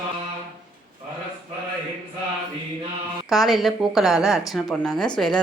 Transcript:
காலையில் பூக்களால் அர்ச்சனை பண்ணாங்க. ஸோ எல்லாரும்.